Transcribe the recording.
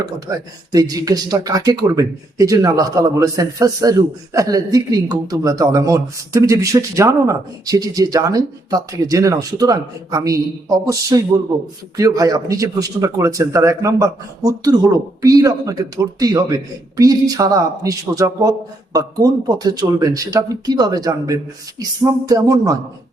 কোথায়? তো এই জিজ্ঞাসাটা কাকে করবেন? এই জন্য আল্লাহ তাআলা বলেছেন, ফাসআলু আহলা যিকরি ইন কুনতুম লা তা'লামুন। তুমি যে বিষয়টি জানো না সেটি যে জানে তার থেকে জেনে নাও। সুতরাং আমি অবশ্যই বলবো প্রিয় ভাই, আপনি যে প্রশ্নটা করেছেন তার এক নম্বর উত্তর হলো পীর আপনাকে ধরতেই হবে। পীর ছাড়া আপনি সোজা পথ বা কোন পথে চলবেন সেটা আপনি কিভাবে জানবেন? ইসলাম তো এমন নয়।